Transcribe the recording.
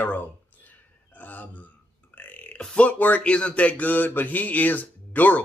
Footwork isn't that good, but he is durable.